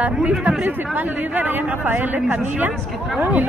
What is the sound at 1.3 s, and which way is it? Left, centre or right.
Speech, right.